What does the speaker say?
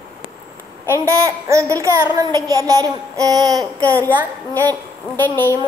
എന്റെ ഇതിൽ കയറണമെന്നുണ്ടെങ്കിൽ എല്ലാവരും കയറുക. ഞാൻ എന്റെ നെയിം.